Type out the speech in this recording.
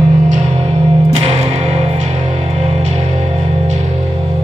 (no speech)